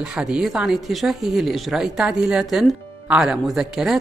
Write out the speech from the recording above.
الحديث عن اتجاهه لإجراء تعديلات على مذكرات.